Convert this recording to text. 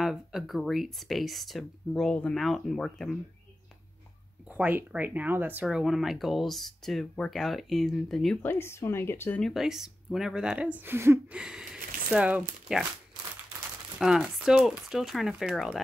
A great space to roll them out and work them quite right now. That's sort of one of my goals to work out in the new place when I get to the new place, whenever that is. So yeah, still trying to figure all that.